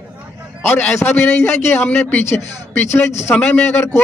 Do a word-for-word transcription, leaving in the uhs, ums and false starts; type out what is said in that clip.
और ऐसा भी नहीं है कि हमने पीछे पिछले समय में अगर कोई।